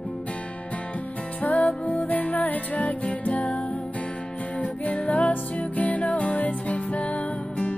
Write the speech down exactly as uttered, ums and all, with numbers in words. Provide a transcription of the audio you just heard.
Trouble, they might drag you down. You get lost, you can always be found.